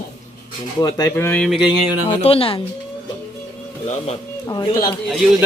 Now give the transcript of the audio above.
Yan po, tayo pa mamimigay ngayon ng Oh, ano. tunan. Salamat. Oh, ito pa. Ayuda.